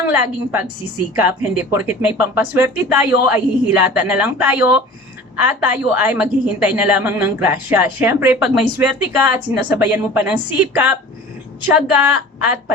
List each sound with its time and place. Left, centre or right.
0.0 s a woman's voice: centre